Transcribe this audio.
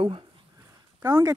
Go and get.